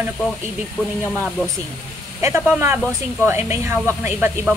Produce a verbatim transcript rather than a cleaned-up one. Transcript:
Ano po ang ibig po ninyo, mga bossing. Ito po, mga bossing ko, ay may hawak na iba't ibang